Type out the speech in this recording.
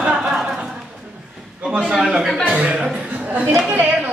¿Cómo saben lo que te espera? Tienes que leerlo.